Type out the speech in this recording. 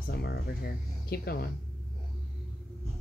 Somewhere over here. Keep going.